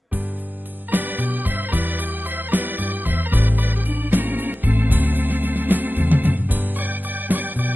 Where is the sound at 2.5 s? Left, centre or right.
Right.